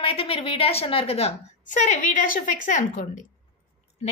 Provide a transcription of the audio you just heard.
అయితే మీరు వి డాష్ అన్నారు కదా, సరే వి dash of X అనుకోండి.